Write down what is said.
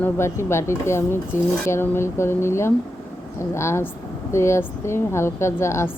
বাটিতে আমি চিনি ক্যারামেল করে নিলাম। আস্তে আস্তে হালকা যা।